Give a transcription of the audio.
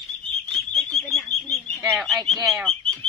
จะกินเป็นหนังกิน แก้วไอ้แก้ว